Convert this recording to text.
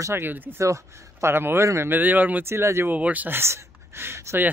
Bolsa que utilizo para moverme. En vez de llevar mochila, llevo bolsas. Soy